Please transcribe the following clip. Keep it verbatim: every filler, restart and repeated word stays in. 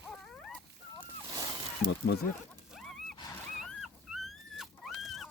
Matmazel.